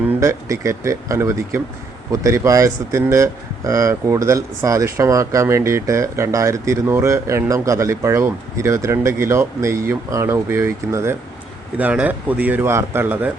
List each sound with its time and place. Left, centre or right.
0.2 s speech: right
11.8 s a man's voice: centre